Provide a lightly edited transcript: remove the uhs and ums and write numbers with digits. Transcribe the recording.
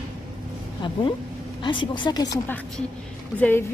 Ah bon? Ah, c'est pour ça qu'elles sont parties. Vous avez vu?